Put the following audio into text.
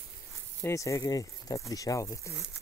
Sí, se ve que está trillado esto.